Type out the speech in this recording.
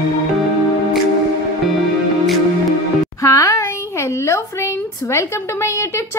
Hi hello friends, welcome to my YouTube.